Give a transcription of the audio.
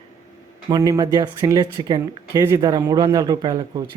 మొన్న మధ్య skinless chicken KG ధర 300 రూపాయలకు.